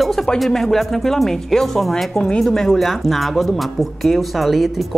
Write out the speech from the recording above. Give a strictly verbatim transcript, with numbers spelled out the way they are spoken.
Então você pode mergulhar tranquilamente. Eu só não recomendo mergulhar na água do mar, porque o salitre